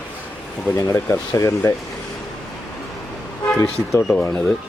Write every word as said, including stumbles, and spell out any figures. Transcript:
അപ്പോൾ ഞങ്ങളുടെ കർഷകന്റെ കൃഷിത്തോട്ടമാണിത്.